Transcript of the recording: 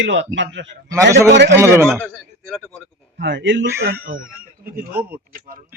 মাদ্রাসা পর্যন্ত থামা যাবে না। হ্যাঁ, ইলমুল কোরআন। তুমি কি রোবট?